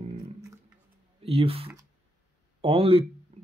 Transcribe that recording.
If only